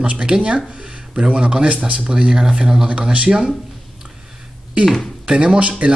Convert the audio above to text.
Más pequeña, pero bueno, con esta se puede llegar a hacer algo de conexión. Y tenemos el